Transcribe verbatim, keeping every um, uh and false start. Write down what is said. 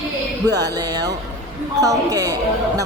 เบื่อแล้ว ข้าวแกะน้ำ